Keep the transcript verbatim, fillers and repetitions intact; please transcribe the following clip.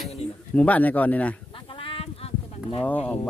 หมู่บ้านเนี่ยก่อนนี่นะ บางกะลางอ่ะคือบางกะลาง อ๋อ.